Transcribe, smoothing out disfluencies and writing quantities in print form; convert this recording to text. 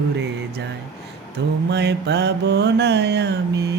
উড়ে যায়, তোমায় পাবো না আমি।